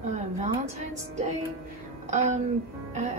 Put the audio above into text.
Valentine's Day? I